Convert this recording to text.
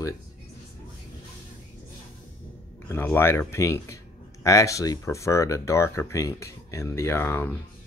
In a lighter pink. I actually prefer the darker pink in the